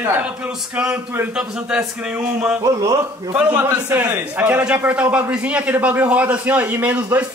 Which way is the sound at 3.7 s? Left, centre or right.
Centre.